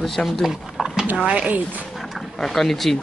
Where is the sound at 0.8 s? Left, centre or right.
Centre.